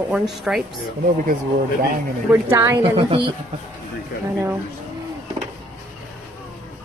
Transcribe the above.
Orange stripes. Well, no, because we're dying in the heat. We're dying in the heat. I know.